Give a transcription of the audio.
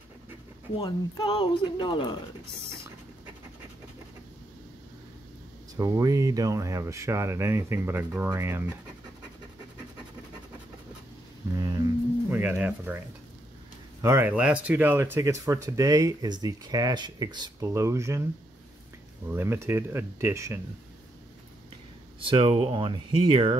$1,000. So we don't have a shot at anything but a grand. And we got half a grand. All right, last $2 tickets for today is the Cash Explosion Limited Edition. So on here,